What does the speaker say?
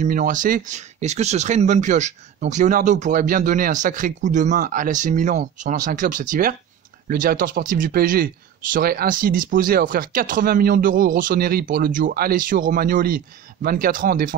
Milan AC. Est-ce que ce serait une bonne pioche? Donc Leonardo pourrait bien donner un sacré coup de main à l'AC Milan, son ancien club, cet hiver. Le directeur sportif du PSG serait ainsi disposé à offrir 80 millions d'euros au Rossoneri pour le duo Alessio Romagnoli, 24 ans,